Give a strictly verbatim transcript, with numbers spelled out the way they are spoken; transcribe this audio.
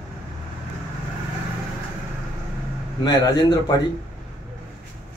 मैं राजेंद्र पाढ़ी।